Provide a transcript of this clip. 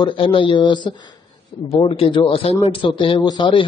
और NIOS board के जो असाइनमेंट्स होते हैं वो सारे।